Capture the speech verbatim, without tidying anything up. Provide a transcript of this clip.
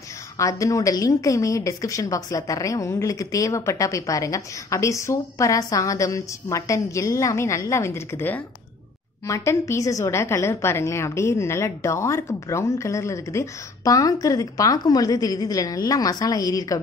அதனோட லிங்கையுமே டிஸ்கிரிப்ஷன் பாக்ஸில் தர்றேன், உங்களுக்கு தேவைப்பட்டால் போய் பாருங்கள். அப்படியே சூப்பராக சாதம் மட்டன் எல்லாமே நல்லா வெந்திருக்குது. மட்டன் பீசஸோட கலர் பாருங்களேன், அப்படியே நல்லா டார்க் ப்ரௌன் கலரில் இருக்குது. பார்க்குறதுக்கு பார்க்கும் பொழுதே தெரியுது இதில் நல்லா மசாலா ஏறி இருக்கு.